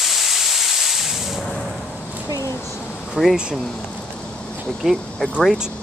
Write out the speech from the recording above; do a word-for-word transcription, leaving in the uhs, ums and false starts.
Creation. Creation. A, gate, a great.